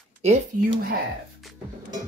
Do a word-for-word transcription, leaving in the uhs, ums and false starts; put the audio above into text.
If you have